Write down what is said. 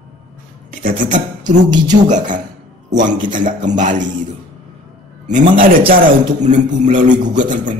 Kita tetap rugi juga kan, uang kita nggak kembali gitu. Memang ada cara untuk menempuh melalui gugatan perdata.